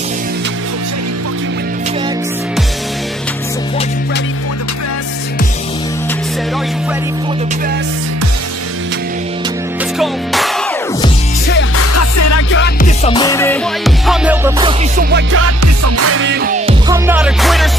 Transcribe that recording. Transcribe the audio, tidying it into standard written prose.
Okay, you fucking with the facts. So are you ready for the best? Said, are you ready for the best? Let's go. Yeah, I said I got this, I'm in it. I'm hella filthy, so I got this, I'm winning. I'm not a quitter.